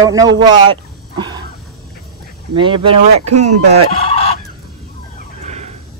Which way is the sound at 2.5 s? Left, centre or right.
Centre.